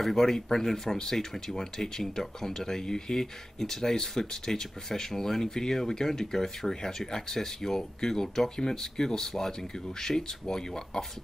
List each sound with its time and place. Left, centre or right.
0.0 s speech: centre